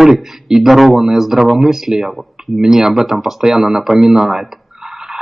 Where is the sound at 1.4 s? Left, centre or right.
Right.